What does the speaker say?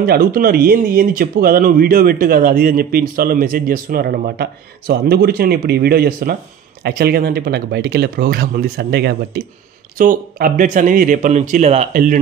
అడుగుతున్నారు, ఏంది ఏంది చెప్పు కదా, నువ్వు వీడియో పెట్టు కదా అది అని చెప్పి ఇన్స్టాలో మెసేజ్ చేస్తున్నారు అనమాట. సో అందు గురించి నేను ఇప్పుడు ఈ వీడియో చేస్తున్నా. యాక్చువల్గా ఏంటంటే ఇప్పుడు నాకు బయటికి వెళ్ళే ప్రోగ్రామ్ ఉంది సండే కాబట్టి. సో అప్డేట్స్ అనేవి రేపటి నుంచి లేదా ఎల్లుండి.